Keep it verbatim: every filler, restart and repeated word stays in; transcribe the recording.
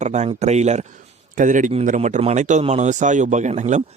tank, trailer, கதிரடிக்கும் இயந்திரம் மற்றும் அனைத்து விதமான விவசாய உபகரணங்களும்.